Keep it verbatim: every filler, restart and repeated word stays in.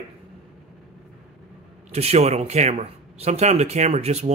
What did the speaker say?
To show it on camera. Sometimes the camera just won't.